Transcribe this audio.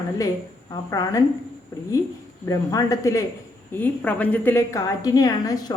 അല്ലേ? ആ പ്രാണൻ ഈ ബ്രഹ്മാണ്ടത്തിലെ, ഈ പ്രപഞ്ചത്തിലെ കാറ്റിനെയാണ്.